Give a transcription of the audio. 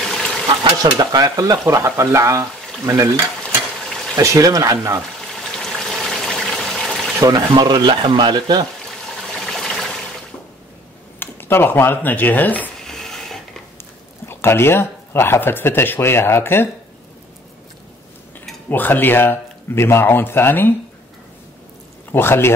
10 دقائق اللخ وراح اطلعها اشيلها من على النار. شلون أحمر اللحم مالته. الطبخ مالتنا جاهز. القلية راح افتفتها شوية هكذا واخليها بماعون ثاني واخليها.